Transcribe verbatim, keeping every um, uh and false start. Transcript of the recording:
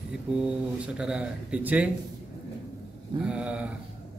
Ibu Saudara D J hmm. uh,